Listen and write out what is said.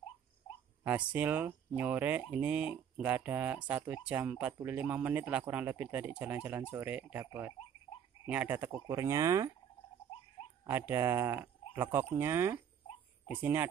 Hasil nyore ini nggak ada 1 jam 45 menit lah kurang lebih tadi jalan-jalan sore dapat. Ini ada tekukurnya, ada lekoknya, di sini.